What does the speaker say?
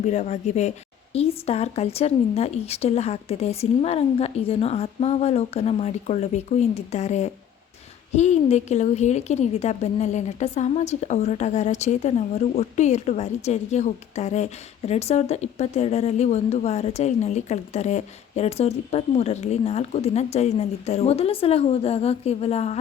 ಗಂಭೀರವಾಗಿವೆ. ಈ ಸ್ಟಾರ್ ಕಲ್ಚರ್ನಿಂದ ಇಷ್ಟೆಲ್ಲ ಆಗ್ತಿದೆ. ಸಿನಿಮಾ ರಂಗ ಇದನ್ನು ಆತ್ಮಾವಲೋಕನ ಮಾಡಿಕೊಳ್ಳಬೇಕು ಎಂದಿದ್ದಾರೆ. ಈ ಹಿಂದೆ ಕೆಲವು ಹೇಳಿಕೆ ನೀಡಿದ ಬೆನ್ನಲ್ಲೇ ನಟ, ಸಾಮಾಜಿಕ ಹೋರಾಟಗಾರ ಚೇತನ್ ಅವರು ಒಟ್ಟು ಎರಡು ಬಾರಿ ಜೈಲಿಗೆ ಹೋಗಿದ್ದಾರೆ. 2022ರಲ್ಲಿ ಒಂದು ವಾರ ಜೈಲಿನಲ್ಲಿ ಕಳೆದಿದ್ದಾರೆ. 2023ರಲ್ಲಿ 4 ದಿನ ಜೈಲಿನಲ್ಲಿದ್ದರು. ಮೊದಲ ಸಲ ಹೋದಾಗ ಕೇವಲ.